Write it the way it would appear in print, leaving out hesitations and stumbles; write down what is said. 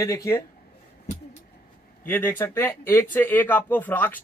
ये देखिए, ये देख सकते हैं, एक से एक आपको फ्राक।